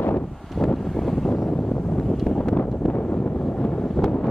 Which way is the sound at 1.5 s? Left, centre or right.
Left.